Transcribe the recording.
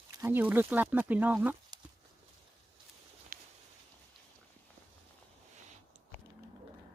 หาอยู่ลึกลับนะพี่น้องเนาะ